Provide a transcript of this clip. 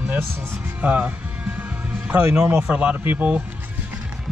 This is probably normal for a lot of people.